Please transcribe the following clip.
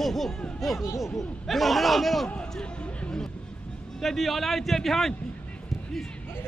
Steady, all I take behind.